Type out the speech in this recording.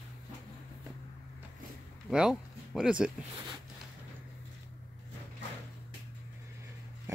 Well, what is it?